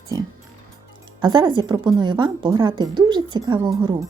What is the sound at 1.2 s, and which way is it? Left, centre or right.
Speech, centre.